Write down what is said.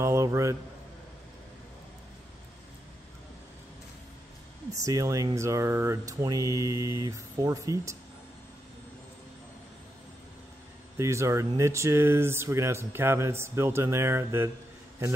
All over it. Ceilings are 24 feet. These are niches. We're gonna have some cabinets built in there that, and